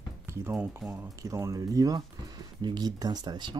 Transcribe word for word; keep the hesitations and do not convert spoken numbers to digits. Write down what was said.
qui est dans, qui est dans le livre, le guide d'installation.